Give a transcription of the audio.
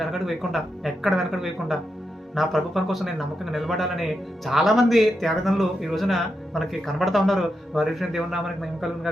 వెనకడుగు వేయకుండా, ఎక్కడ వెనకడుగు వేయకుండా నా ప్రభు పని కోసం నేను నమ్మకంగా నిలబడాలని చాలా మంది త్యాగదనులు ఈ రోజున మనకి కనబడతా ఉన్నారు. వారి విషయం దేవుని నామానికి మహిమ కలుగును.